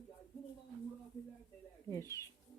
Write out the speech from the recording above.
1.